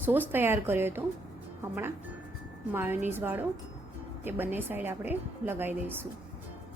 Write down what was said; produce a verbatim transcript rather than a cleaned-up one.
Sauce તૈયાર કર્યો હતો હમણાં માયોનીઝવાળો, તે બંને સાઈડ આપણે લગાવી દઈશું.